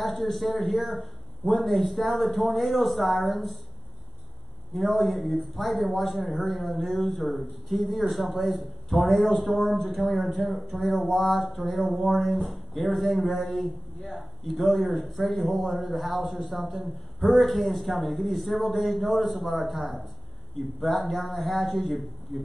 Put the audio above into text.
Pastor said it here, when they sound the tornado sirens, you know, you've probably been watching it and hearing on the news or TV or someplace, tornado storms are coming, or tornado watch, tornado warning, get everything ready. Yeah. You go to your Freddy hole under the house or something. Hurricanes coming. They give you several days notice a lot of times. You batten down the hatches, you